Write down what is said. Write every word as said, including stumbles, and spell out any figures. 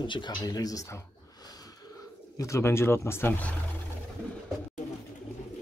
Ciekawe, ile ich zostało. Jutro będzie lot następny.